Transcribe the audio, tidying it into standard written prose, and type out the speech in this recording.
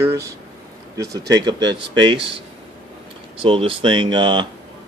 Just to take up that space so this thing